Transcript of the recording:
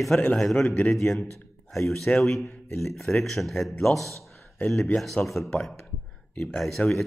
فرق ال hydraulic gradient هيساوي ال friction head loss اللي بيحصل في ال pipe، يبقى هيساوي.